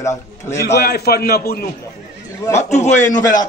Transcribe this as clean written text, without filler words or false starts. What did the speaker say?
La klè. Di l voye iPhone nan pou nou. M ap tou voye nouvèl la.